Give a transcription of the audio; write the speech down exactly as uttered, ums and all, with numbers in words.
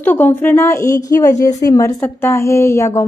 तो गोम्फ्रेना एक ही वजह से मर सकता है या।